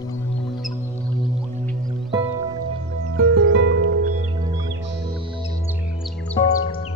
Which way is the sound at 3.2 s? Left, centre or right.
Right.